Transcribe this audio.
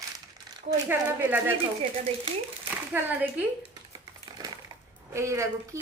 কই খেলনা পেলা দেখো। এটা দেখি। কি খেলনা দেখি? এই দেখো কি।